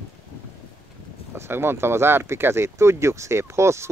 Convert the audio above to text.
Azt meg mondtam, az Árpi kezét tudjuk, szép hosszú.